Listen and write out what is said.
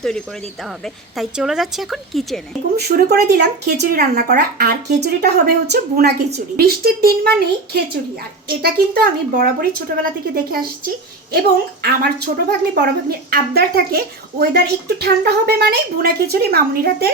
তৈরি করে দিতে হবে। তাই চলে যাচ্ছি এখন কিচেনে। এরকম শুরু করে দিলাম খিচুড়ি রান্না করা। আর খিচুড়িটা হবে হচ্ছে ভুনা খিচুড়ি। বৃষ্টির দিন মানেই খিচুড়ি। আর এটা কিন্তু আমি বরাবরই ছোটবেলা থেকে দেখে আসছি এবং আমার ছোট ভাগ্নি বড় ভাগ্নির আবদার থাকে ওয়েদার একটু ঠান্ডা হবে মানেই ভুনা খিচুড়ি মামুনির হাতে।